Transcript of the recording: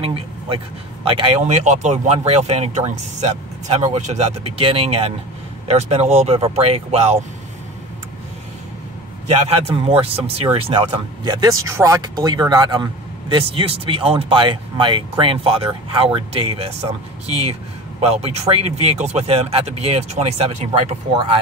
Like I only uploaded one railfanning during September, which was at the beginning, and there's been a little bit of a break. Well, yeah, I've had some serious notes. Yeah, this truck, believe it or not, this used to be owned by my grandfather, Howard Davis. We traded vehicles with him at the beginning of 2017, right before